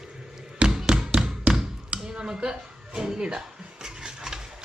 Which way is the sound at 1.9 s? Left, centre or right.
Right.